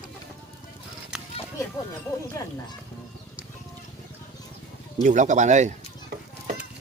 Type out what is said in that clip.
Nhiều lắm các bạn ơi.